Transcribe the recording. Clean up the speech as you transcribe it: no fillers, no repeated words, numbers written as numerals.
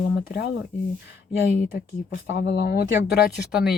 Матеріалу, і я її такі поставила. От як, до речі, штани.